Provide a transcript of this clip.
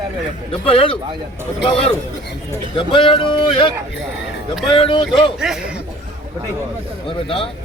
77 బాబు గారు, 77 1, 77 2. మొదలుపెట్టా.